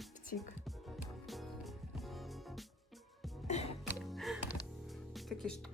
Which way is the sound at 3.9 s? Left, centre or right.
Centre.